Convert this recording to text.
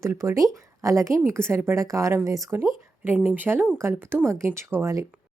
పొడి, అలాగే మీకు సరిపడా కారం వేసుకొని 2 నిమిషాలు కలుపుతూ మగ్గించుకోవాలి.